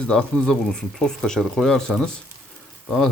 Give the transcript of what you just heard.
Siz de aklınızda bulunsun, toz kaşarı koyarsanız daha